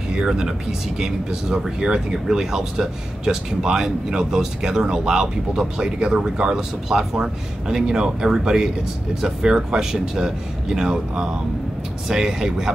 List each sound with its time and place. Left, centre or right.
0.1 s speech: right